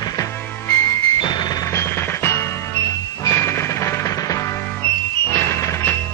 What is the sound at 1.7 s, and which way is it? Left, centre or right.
Music, left.